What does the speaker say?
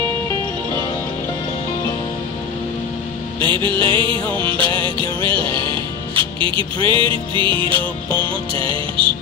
Baby, lay on back and relax. Kick your pretty feet up on my dash.